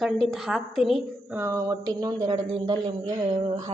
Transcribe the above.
ಖಂಡಿತ ಹಾಕ್ತೀನಿ. ಒಟ್ಟು ಇನ್ನೊಂದು 2 ದಿನದಲ್ಲಿ ನಿಮಗೆ.